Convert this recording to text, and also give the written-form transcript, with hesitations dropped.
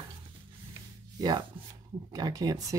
Yeah, I can't see.